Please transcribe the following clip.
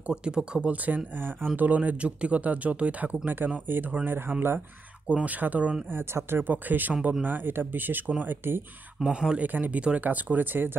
কর্তৃপক্ষ বলছেন, আন্দোলনের যৌক্তিকতা যতই থাকুক না কেন এই ধরনের হামলা কোনো সাধারণ ছাত্রের পক্ষেই সম্ভব না। এটা বিশেষ কোনো একটি মহল এখানে ভিতরে কাজ করেছে।